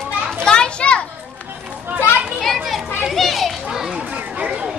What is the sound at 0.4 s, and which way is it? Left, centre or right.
Children playing, left.